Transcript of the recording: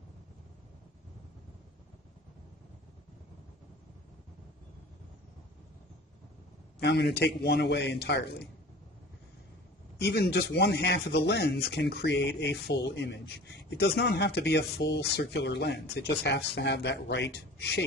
Now I'm going to take one away entirely. Even just one half of the lens can create a full image. It does not have to be a full circular lens. It just has to have that right shape.